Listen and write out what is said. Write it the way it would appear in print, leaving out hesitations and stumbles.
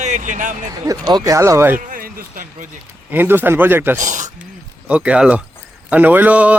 એટલે નામ નથી. ઓકે, હાલો ભાઈ. Hindustan project. Hindustan projectors. Okay, હાલો. અને ઓલો.